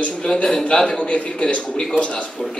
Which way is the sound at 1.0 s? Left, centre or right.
Left.